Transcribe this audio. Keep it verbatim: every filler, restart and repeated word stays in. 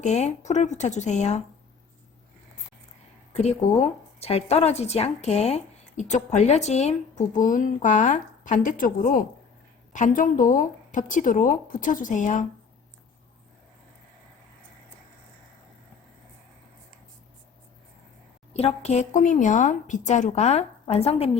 풀을 붙여주세요. 그리고 잘 떨어지지 않게 이쪽 벌려진 부분과 반대쪽으로 반 정도 겹치도록 붙여주세요. 이렇게 꾸미면 빗자루가 완성됩니다.